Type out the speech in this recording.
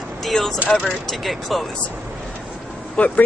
Deals ever to get clothes. What